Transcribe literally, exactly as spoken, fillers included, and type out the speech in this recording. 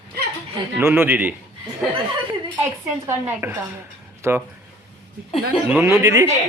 નુન્નુ દીદી. Exchange કરી નાખ્યું તમે. તો નુન્નુ દીદી.